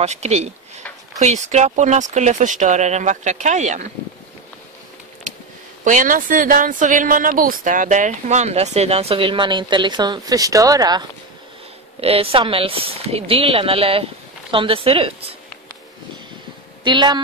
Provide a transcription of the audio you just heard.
Ramaskri. Skyskraporna skulle förstöra den vackra kajen. På ena sidan så vill man ha bostäder, på andra sidan så vill man inte liksom förstöra samhällsidyllen eller som det ser ut. Dilemma.